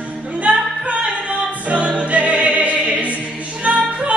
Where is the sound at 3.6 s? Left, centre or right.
Right.